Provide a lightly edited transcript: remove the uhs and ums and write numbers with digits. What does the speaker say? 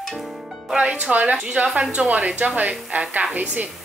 好啦，啲菜咧煮咗1分鐘，我哋將佢夾起先。